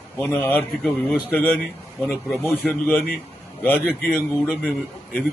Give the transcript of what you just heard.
మన ఆర్థిక వ్యవస్థ గాని, మన ప్రమోషన్లు గాని, రాజకీయంగా కూడా మేము.